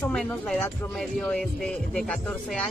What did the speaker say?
O menos la edad promedio es de 14 años.